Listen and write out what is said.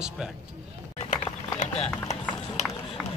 Respect.